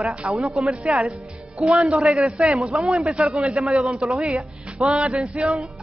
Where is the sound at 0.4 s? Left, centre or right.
Centre.